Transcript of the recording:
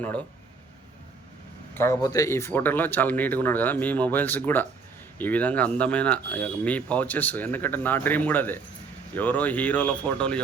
ఉన్నాడు. కాకపోతే ఈ ఫోటోలో చాలా నీట్గా ఉన్నాడు కదా. మీ మొబైల్స్ కూడా ఈ విధంగా అందమైన మీ పౌచెస్, ఎందుకంటే నా డ్రీమ్ కూడా అదే, ఎవరో హీరోల ఫోటోలు.